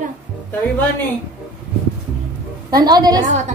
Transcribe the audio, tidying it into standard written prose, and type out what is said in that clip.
Tabi ba ni? Tanaw diri.